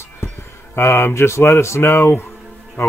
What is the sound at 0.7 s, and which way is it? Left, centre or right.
Speech, left.